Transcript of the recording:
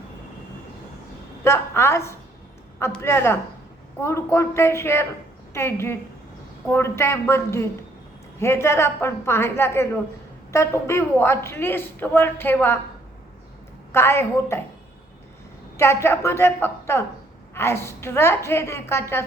तर आज आपल्याला कोणकोणते शेअर तेजीत, कोणते मंदीत हे जर आपण पाहायला गेलो तर तुम्ही वॉचलिस्टवर ठेवा काय होत आहे. त्याच्यामध्ये फक्त ॲस्ट्राझेनेकाच्या.